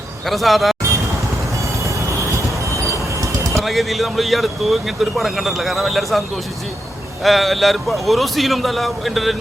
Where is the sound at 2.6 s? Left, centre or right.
Right.